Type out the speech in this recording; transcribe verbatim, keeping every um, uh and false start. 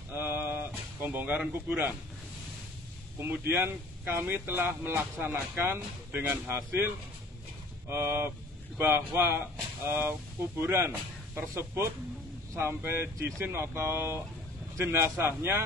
Eh, pembongkaran kuburan. Kemudian kami telah melaksanakan dengan hasil eh, bahwa eh, kuburan tersebut sampai jisim atau jenazahnya.